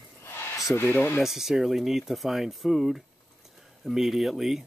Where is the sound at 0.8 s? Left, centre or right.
Left.